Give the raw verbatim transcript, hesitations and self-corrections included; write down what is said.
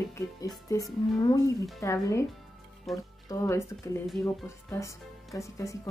Que estés muy irritable por todo esto que les digo, pues estás casi casi.